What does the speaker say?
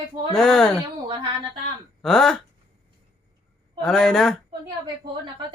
โพสต์ น่ะ เขาจะเลี้ยงหมูกระทะนะตั้ม ฮะ อะไรนะ คนที่เอาไปโพสต์นะเขา